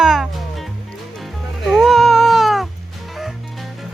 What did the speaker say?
우와.